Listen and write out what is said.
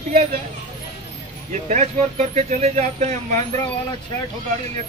दिया जाए। ये पैच वर्क करके चले जाते हैं, महिंद्रा वाला 6 ठो गाड़ी लेकर।